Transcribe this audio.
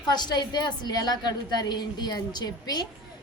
First అయితే అసలు ఎలా కడుగుతారు ఏంటి అని చెప్పి.